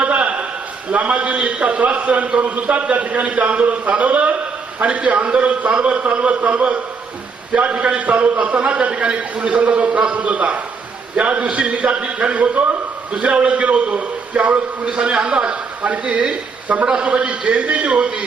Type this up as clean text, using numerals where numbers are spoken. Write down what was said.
होता. लामाजींनी इतका त्रास सहन करून सुद्धा त्या ठिकाणी ते आंदोलन चालवलं आणि ते आंदोलन चालवत चालवत चालवत त्या ठिकाणी चालवत असताना त्या ठिकाणी पोलिसांचा जो त्रास होत होता. ज्या दिवशी मी त्या ठिकाणी होतो, दुसऱ्या वेळेस गेलो होतो, त्यावेळेस पोलिसांनी आणला आणि ती सम्राट अशोकाची जयंती जी होती.